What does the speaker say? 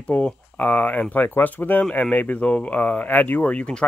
People and play a quest with them, and maybe they'll add you, or you can try.